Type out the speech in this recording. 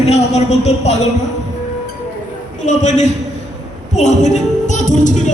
না আমার মতো পাগল না। পোলা পাইনে পাথর ছুঁড়ে।